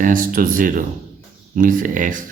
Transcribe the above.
Tends to zero, নিচে x.